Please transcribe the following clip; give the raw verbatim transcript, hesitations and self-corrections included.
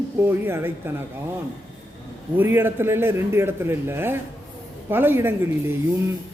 கோழி அழைத்தனகான். ஒரு இடத்துல இல்லை, ரெண்டு இடத்துல இல்லை, பல இடங்களிலேயும்.